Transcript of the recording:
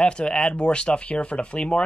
I have to add more stuff here for the flea market.